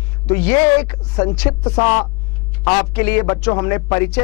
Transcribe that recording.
तो ये एक संक्षिप्त सा आपके लिए बच्चों हमने परिचय।